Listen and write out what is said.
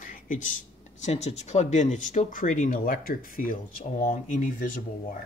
Since it's plugged in, it's still creating electric fields along any visible wire.